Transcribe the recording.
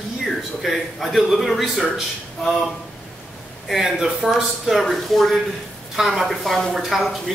Years, okay? I did a little bit of research, and the first recorded time I could find the word talent community.